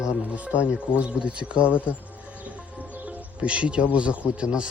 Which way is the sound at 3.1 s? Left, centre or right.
Right.